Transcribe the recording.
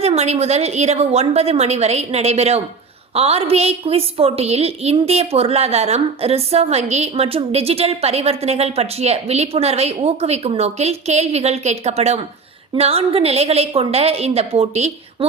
மணி முதல் இரவு 9 மணி வரை நடைபெறும். RBI quiz போட்டியில் இந்திய பொருளாதாரம், ரிசர்வ் வங்கி மற்றும் டிஜிட்டல் பரிவர்த்தனைகள் பற்றிய விழிப்புணர்வை ஊக்குவிக்கும் நோக்கில் கேள்விகள் கேட்கப்படும். 4 நிலைகளை கொண்ட இந்த போட்டி.